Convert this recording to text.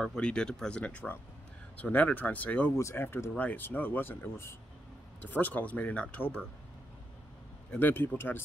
What he did to President Trump. So now they're trying to say, oh, it was after the riots. No, it wasn't. It was, the first call was made in October. And then people try to